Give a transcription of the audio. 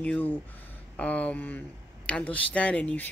You understanding if